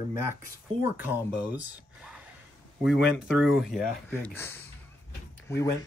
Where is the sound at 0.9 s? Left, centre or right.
Centre.